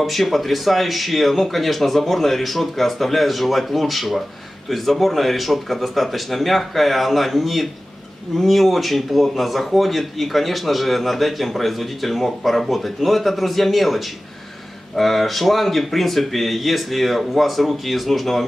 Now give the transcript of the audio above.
Вообще потрясающие. Ну, конечно, заборная решетка оставляет желать лучшего. То есть заборная решетка достаточно мягкая, она не очень плотно заходит. И, конечно же, над этим производитель мог поработать. Но это, друзья, мелочи. Шланги, в принципе, если у вас руки из нужного